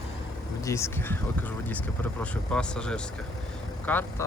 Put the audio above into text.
Водійське, ой, кажу водійське, перепрошую, пасажирська карта.